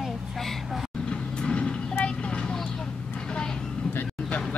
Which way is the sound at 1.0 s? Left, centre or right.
Centre.